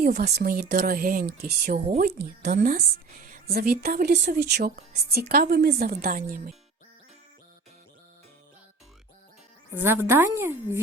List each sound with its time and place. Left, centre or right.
0.0 s a woman's voice: right
9.7 s a woman's voice: centre